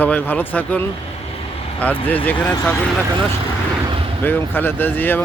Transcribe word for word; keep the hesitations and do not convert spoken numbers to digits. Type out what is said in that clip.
সবাই ভালো থাকুন, আর যে যেখানে থাকুন না কেন, বেগম খালেদা জিয়া।